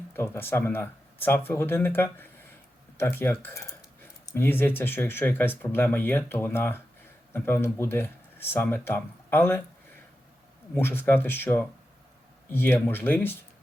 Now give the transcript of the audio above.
Тобто саме на цапфи годинника, так як мені здається, що якщо якась проблема є, то вона, напевно, буде саме там. Але мушу сказати, що є можливість.